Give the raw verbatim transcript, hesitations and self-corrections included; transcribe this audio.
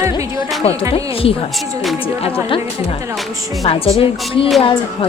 কতটা ঘি হয়, এই যে এতটা ঘি হয়। বাজারের ঘি আর।